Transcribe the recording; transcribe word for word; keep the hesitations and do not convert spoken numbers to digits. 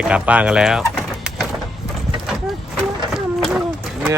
กลับบ้านกันแล้ว เนี่ย